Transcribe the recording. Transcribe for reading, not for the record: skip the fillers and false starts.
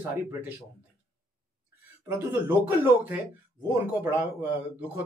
सारी British own थी। परंतु जो लोकल लोग थे वो उनको बड़ा दुख।